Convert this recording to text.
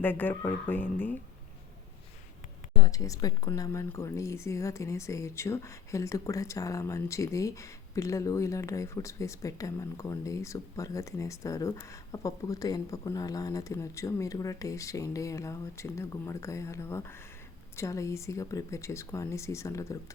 దగ్గర పడిపోయింది. ఇలా చేసి పెట్టుకున్నామనుకోండి, ఈజీగా తినేసేయచ్చు. హెల్త్ కూడా చాలా మంచిది. పిల్లలు ఇలా డ్రై ఫ్రూట్స్ వేసి పెట్టామనుకోండి, సూపర్గా తినేస్తారు. ఆ పప్పు గుత్త ఎనపకుండా అలా అయినా తినొచ్చు. మీరు కూడా టేస్ట్ చేయండి ఎలా వచ్చిందో. గుమ్మడికాయ హల్వా చాలా ఈజీగా ప్రిపేర్ చేసుకో, అన్ని సీజన్లో దొరుకుతుంది.